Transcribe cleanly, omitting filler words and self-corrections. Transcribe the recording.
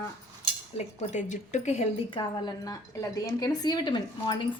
లేకపోతే జుట్టుకి హెల్దీ కావాలన్నా, ఇలా దేనికైనా C vitamin morning.